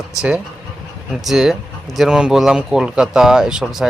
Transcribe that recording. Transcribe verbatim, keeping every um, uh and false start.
যাচ্ছে যে যেরকম বললাম কলকাতা এসব।